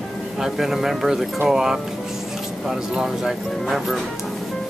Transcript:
I've been a member of the co-op about as long as I can remember.